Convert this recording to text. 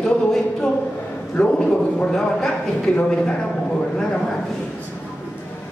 Todo esto, lo único que importaba acá es que lo dejáramos gobernar a Macri.